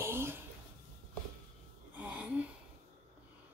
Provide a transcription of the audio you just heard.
And.